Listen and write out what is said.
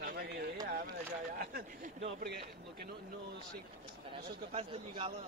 Home, aquí, ja. No, perquè el que no sé, no soc capaç de lligar la,